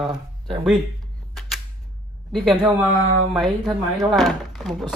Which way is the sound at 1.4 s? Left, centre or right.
Centre.